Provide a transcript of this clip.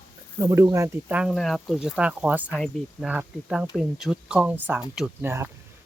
เรามาดูงานติดตั้งนะครับ Toyota Cross Hybrid นะครับ ติดตั้งเป็นชุดกล้อง 3 จุดนะครับ